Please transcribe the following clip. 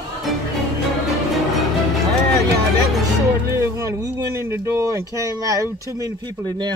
All right, y'all, that was short-lived, honey. We went in the door and came out. There were too many people in there.